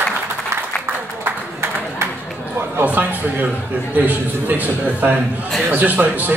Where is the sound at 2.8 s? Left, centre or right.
Right.